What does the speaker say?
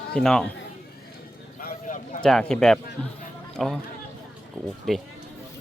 พี่น้อง จากที่แบบ โอ้ กูอุกเด้